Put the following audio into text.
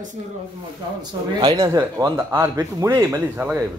అయినా సరే 100 6 పెట్టి ముడే మళ్ళీ చల్లగా అయిపోయింది.